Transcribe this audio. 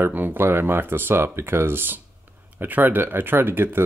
I'm glad I mocked this up because I tried to get